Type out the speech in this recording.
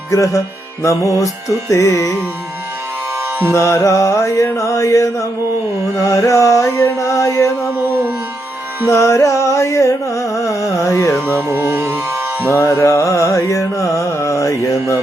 വിഗ്രഹ നമോസ്തുതേ. നാരായണായ നമോ നാരായണായ നമോ നാരായണായ നമോ നാരായണായ.